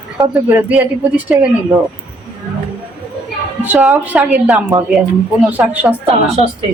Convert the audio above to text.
কত করে? 2 আটি 25 টাকা নিল। সব শাকের দাম পাবে এখন, কোনো শাক সস্তা না। সস্তা।